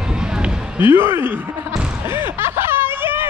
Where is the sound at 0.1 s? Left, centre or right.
Right.